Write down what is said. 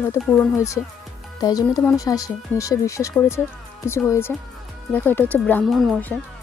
হয়তো পূরণ হয়েছে, তাই জন্য তো মানুষ আসে, নিশ্চয়ই বিশ্বাস করেছে কিছু হয়েছে। দেখো এটা হচ্ছে ব্রাহ্মণ মশাই।